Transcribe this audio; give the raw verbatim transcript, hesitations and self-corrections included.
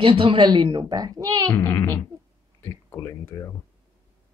On tommonen linnunpää. Mm. Pikkulintuja.